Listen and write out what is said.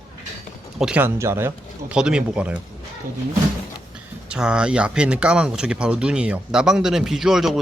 어떻게 아는지 알아요? 더듬이 보고 알아요. 더듬이? 자, 이 앞에 있는 까만 거 저게 바로 눈이에요. 나방들은 비주얼적으로.